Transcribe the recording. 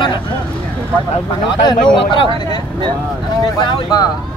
ទៅមិនត្រូវ។ បាទ។